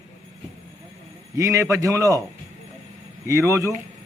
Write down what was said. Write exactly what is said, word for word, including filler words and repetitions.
ఈ నేపథ్యంలో ఈరోజు.